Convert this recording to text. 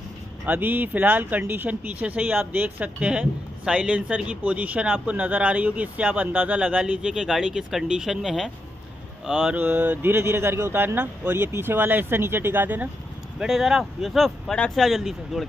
अभी फ़िलहाल कंडीशन पीछे से ही आप देख सकते हैं, साइलेंसर की पोजीशन आपको नज़र आ रही होगी, इससे आप अंदाज़ा लगा लीजिए कि गाड़ी किस कंडीशन में है। और धीरे धीरे करके उतारना और ये पीछे वाला हिस्सा नीचे टिका देना। बेटे इधर आओ यूसुफ, फटाक से आओ जल्दी से दौड़।